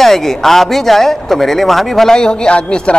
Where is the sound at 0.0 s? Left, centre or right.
Centre.